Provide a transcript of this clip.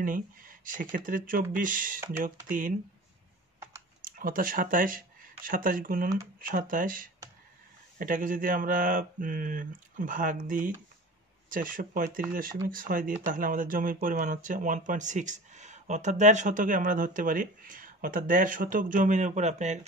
নিই, সেক্ষেত্রে 24 যোগ 3 অর্থাৎ 27, 27 গুণন 27, এটাকে যদি আমরা ভাগ দিই 435.6 দিয়ে, তাহলে আমাদের জমির পরিমাণ হচ্ছে 1.6, অর্থাৎ 1.5 শতকে আমরা ধরতে পারি। অর্থাৎ 1.5 শতক জমির উপর আপনি